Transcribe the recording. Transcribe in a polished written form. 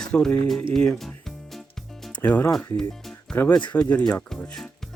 Історії і географії Кравець Федір Якович.